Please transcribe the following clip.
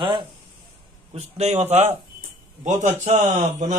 है, कुछ नहीं होता, बहुत अच्छा बना।